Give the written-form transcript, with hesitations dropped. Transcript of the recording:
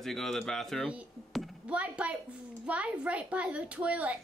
To go to the bathroom? Why right by the toilet?